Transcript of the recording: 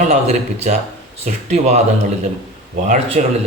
അവതരിപ്പിച്ച സൃഷ്ടിവാദങ്ങളിലും വാഴ്ചകളിലും.